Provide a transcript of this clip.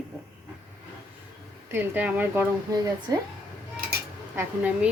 তেলটা আমার গরম হয়ে গেছে। এখন আমি